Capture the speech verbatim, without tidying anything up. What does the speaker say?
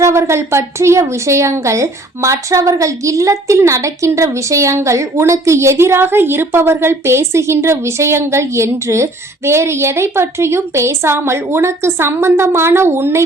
மற்றவர்கள் பற்றிய விஷயங்கள், மற்றவர்கள் இல்லத்தில் நடக்கின்ற விஷயங்கள், உனக்கு எதிராக இருப்பவர்கள் பேசுகின்ற விஷயங்கள் என்று வேறு எதை பற்றியும் பேசாமல் உனக்கு சம்பந்தமான உன்னை.